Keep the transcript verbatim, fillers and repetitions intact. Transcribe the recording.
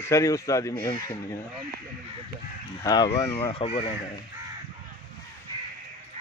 سری استادی میں ہم۔ ہاں، ون خبر ہے۔